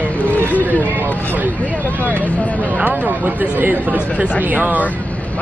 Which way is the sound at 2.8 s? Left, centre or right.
Right.